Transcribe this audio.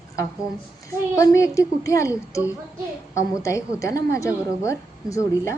अहो, पण मी एकटी कुठे आली होती? अमुताई होत्या ना माझ्याबरोबर जोडीला.